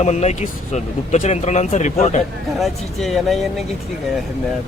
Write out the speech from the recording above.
म्हणणं आहे की गुप्तचर यंत्रणांचा रिपोर्ट आहे. कराचीचे NIA घेतली काय?